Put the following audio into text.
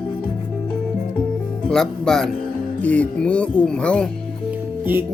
กลับบ้าน อีกมืออุ้มเฮา อีก